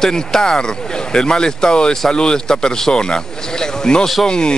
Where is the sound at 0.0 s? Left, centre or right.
Centre.